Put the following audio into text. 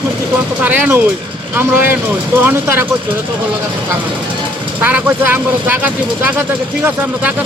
তখন তো তারা এন হই, আমরা এন হই। তখনই তারা কইছে তখন লগে আমরা ঝামেলা। তারা কইছে আমরা জায়গা দিব, জায়গা থেকে ঠিক আছে আমরা জায়গা।